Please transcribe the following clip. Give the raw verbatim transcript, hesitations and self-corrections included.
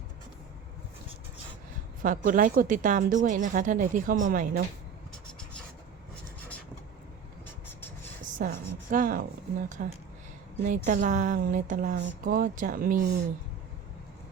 ฝากกดไลค์กดติดตามด้วยนะคะ ท่านใดที่เข้ามาใหม่เนาะ สามเก้านะคะ ในตารางในตารางก็จะมี